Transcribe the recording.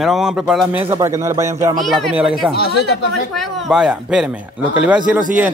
Primero vamos a preparar las mesas para que no les vaya a enfriar más de la comida la que está. Vaya, espérenme. Lo que le iba a decir es lo siguiente.